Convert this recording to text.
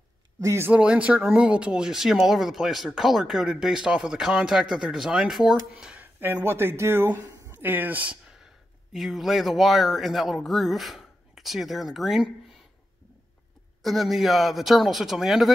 These little insert and removal tools, you see them all over the place. They're color-coded based off of the contact that they're designed for. And what they do is you lay the wire in that little groove. You can see it there in the green. And then the terminal sits on the end of it.